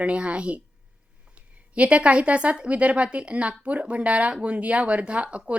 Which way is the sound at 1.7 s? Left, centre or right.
Right.